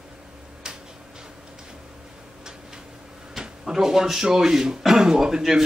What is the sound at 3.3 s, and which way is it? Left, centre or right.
Speech, centre.